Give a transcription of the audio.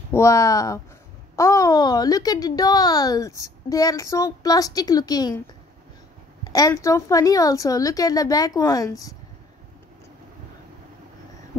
Wow. Oh, look at the dolls. They are so plastic looking and so funny also. Look at the back ones.